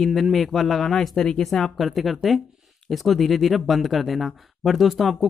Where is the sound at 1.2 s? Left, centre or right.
Centre.